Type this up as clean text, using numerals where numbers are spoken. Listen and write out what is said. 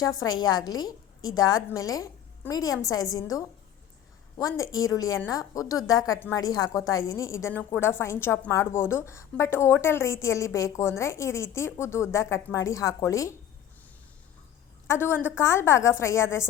Fry ಆಗಲಿ. ಇದಾದಮೇಲೆ medium ಸೈಜಿಂದು ಒಂದು ಈರುಳ್ಳಿಯನ್ನು ಉದ್ದುದ್ದ ಕಟ್ ಮಾಡಿ ಹಾಕೋತಾ ಇದ್ದೀನಿ. ಇದನ್ನು ಕೂಡ ಫೈನ್ ಚಾಪ್ ಮಾಡ್ಬೋದು, ಬಟ್ ಹೋಟೆಲ್ ರೀತಿಯಲ್ಲಿ ಬೇಕು ಅಂದರೆ ಈ ರೀತಿ ಉದ್ದು ಉದ್ದ ಕಟ್ ಮಾಡಿ ಹಾಕ್ಕೊಳ್ಳಿ. ಅದು ಒಂದು ಕಾಲು ಭಾಗ ಫ್ರೈ ಆದರೆ.